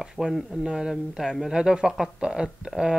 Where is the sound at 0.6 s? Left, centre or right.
Centre.